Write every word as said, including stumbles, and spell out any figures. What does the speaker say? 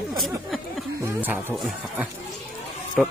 สาธุนะครับอ่ะ